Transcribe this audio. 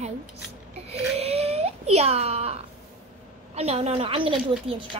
House. Yeah. Oh, no, no, no. I'm gonna do it the instructions.